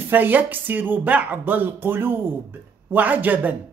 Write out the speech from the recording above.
فيكسر بعض القلوب. وعجبا.